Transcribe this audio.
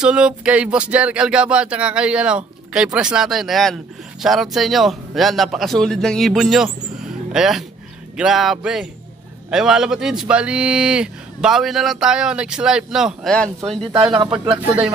Sulup, kay Boss Jeric Algaba, tsaka kay ano, kay Press natin. Ayan. Shoutout sa inyo. Ayan, napakasulit ng ibon nyo. Ayan. Grabe. Ay mga kalapatids, bali bawi na lang tayo next life, no? Ayan, so hindi tayo nakapag-clock today.